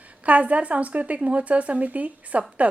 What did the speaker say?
खासदार सांस्कृतिक महोत्सव समिती सप्तक.